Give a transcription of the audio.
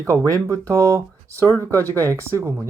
그러니까 when부터 serve까지가 X 구문이야.